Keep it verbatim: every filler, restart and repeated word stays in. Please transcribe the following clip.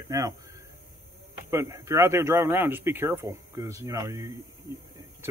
Now. But if you're out there driving around, just be careful, 'cause, you know, you, you, it's